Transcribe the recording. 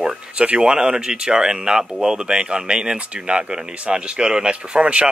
So if you want to own a GTR and not blow the bank on maintenance, do not go to Nissan. Just go to a nice performance shop.